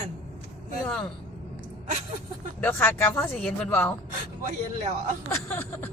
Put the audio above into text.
พี่น้อง เดี๋ยวขากลับเขาสิเห็นเพิ่นบ่เอา บ่เห็นแล้ว